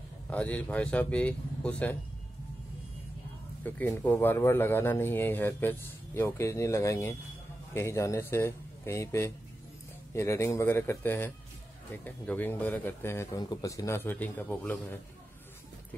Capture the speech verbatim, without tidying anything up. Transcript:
आज इस भाई साहब भी खुश हैं क्योंकि इनको बार बार लगाना नहीं है हेयर पैच, ये ओकेजनली लगाएंगे कहीं जाने से, कहीं पे ये रनिंग वगैरह करते हैं, ठीक है, जॉगिंग वगैरह करते हैं तो उनको पसीना स्वेटिंग का प्रॉब्लम है।